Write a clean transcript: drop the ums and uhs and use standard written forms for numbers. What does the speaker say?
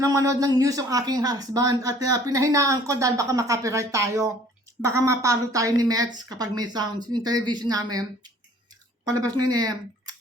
Nang manood ng news yung aking husband at pinahinaan ko dahil baka makopyright tayo. Baka mapalo tayo ni Mets kapag may sounds. Yung television namin. Palabas ngayon eh.